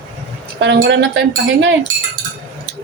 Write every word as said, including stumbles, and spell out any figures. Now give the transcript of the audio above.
Parang wala na tayong pahinga eh.